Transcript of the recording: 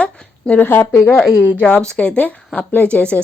మీరు హ్యాపీగా ఈ జాబ్స్కి అయితే అప్లై చేసే.